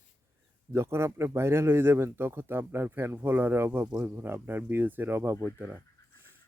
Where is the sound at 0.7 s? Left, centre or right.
Right.